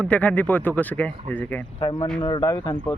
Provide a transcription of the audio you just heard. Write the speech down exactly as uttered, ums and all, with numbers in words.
कोणत्या खांदी पळतो, कसं काय ह्याचं काय? सायमन डावी खान.